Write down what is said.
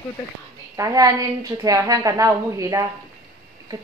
Tah hianin thutthleng ah hian ka nau muhil a.